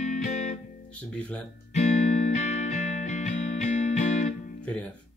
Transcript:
This is B flat. Fair enough.